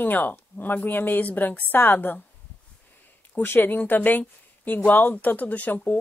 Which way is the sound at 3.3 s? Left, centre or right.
Left.